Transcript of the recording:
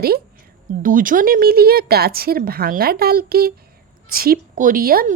দুজনে মিলিয়া গাছের ভাঙা ডালকে ছিপ করিয়া।